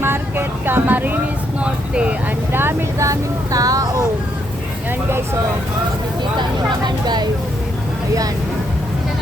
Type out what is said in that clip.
Market Camarines Norte. Ang dami-daming tao. Yan guys, oh. Makikita niyo naman guys. Ayan.